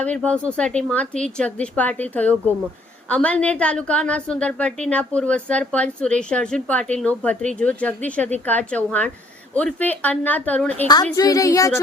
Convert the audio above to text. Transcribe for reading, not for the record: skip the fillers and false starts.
આવિર્ભાવ સોસાયટીમાંથી જગદીશ પાટીલ થયો ગુમ. અમલનેર તાલુકાના સુંદરપટ્ટીના પૂર્વ સરપંચ સુરેશ અર્જુન પાટીલનો ભત્રીજો જગદીશ અધિકાર ચૌહાણ ઉર્ફે અન્ના તરુણ 21 જોઈ રહ્યા.